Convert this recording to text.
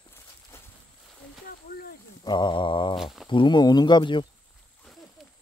아, 부르면 오는가 보죠.